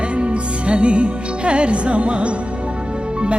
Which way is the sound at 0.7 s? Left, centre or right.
Right.